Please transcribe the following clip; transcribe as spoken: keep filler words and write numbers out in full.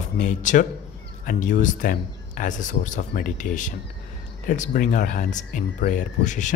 Nature and use them as a source of meditation. Let's bring our hands in prayer position.